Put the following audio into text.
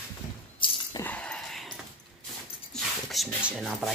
شوفوا كاش ما جانا.